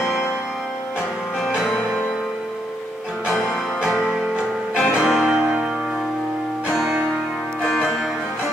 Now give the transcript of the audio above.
(no speech)